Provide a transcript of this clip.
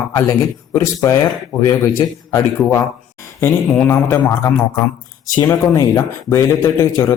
അല്ലെങ്കിൽ ഒരു സ്പ്രേയർ ഉപയോഗിച്ച് അടിക്കുക. ഇനി മൂന്നാമത്തെ മാർഗം നോക്കാം. ശീമക്കൊന്നയില വെയിലത്തിട്ട് ചെറു